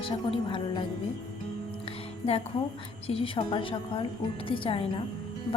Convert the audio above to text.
আশা করি ভালো লাগবে। দেখো, শিশু সকাল সকাল উঠতে চায় না।